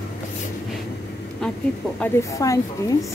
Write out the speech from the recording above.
My people, I dey find beans.